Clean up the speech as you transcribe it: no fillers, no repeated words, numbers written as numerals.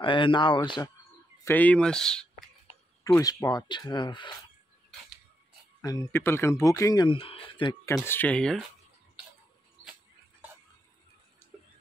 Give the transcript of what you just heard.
And now it's a famous tourist spot, and people can booking and they can stay here.